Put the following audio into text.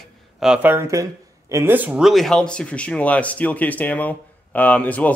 firing pin. And this really helps if you're shooting a lot of steel cased ammo, as well as